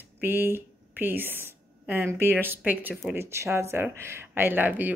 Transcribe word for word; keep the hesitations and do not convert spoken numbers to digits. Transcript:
Be peace and be respectful each other. I love you.